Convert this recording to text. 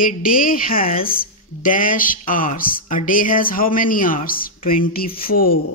A day has dash hours. A day has how many hours? 24.